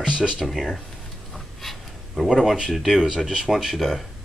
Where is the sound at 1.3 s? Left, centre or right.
Centre.